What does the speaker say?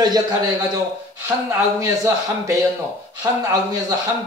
역할을 해가지고 한 아궁에서 한 배연로, 한 아궁에서 한